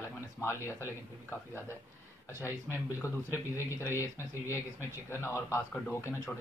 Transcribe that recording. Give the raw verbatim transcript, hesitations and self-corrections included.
हालांकि मैंने स्मॉल लिया था, लेकिन फिर भी काफ़ी ज़्यादा है। अच्छा, इसमें बिल्कुल दूसरे पिज़्ज़े की तरह ये इसमें से ये है कि इसमें चिकन और ख़ासकर डो के ना छोटे।